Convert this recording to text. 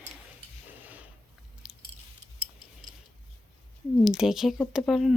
দেখে করতে পারো।